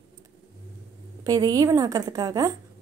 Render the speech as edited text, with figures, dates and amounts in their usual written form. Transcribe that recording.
இப்போ இதை ஈவன் ஆக்கிறதுக்காக